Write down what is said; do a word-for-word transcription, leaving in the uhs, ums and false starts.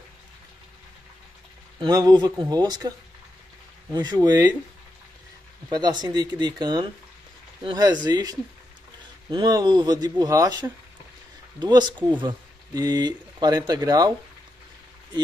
Uma luva com rosca, um joelho, um pedacinho de, de cano, um resisto, uma luva de borracha, duas curvas de quarenta graus.